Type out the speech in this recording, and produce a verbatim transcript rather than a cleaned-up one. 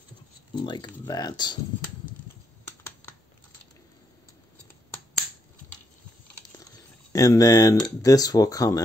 Like that. And then this will come